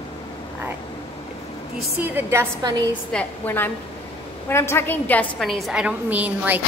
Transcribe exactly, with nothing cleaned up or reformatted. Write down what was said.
I, do you see the dust bunnies that when I'm, when I'm talking dust bunnies, I don't mean like